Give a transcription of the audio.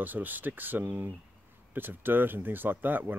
Sort of sticks and bits of dirt and things like that when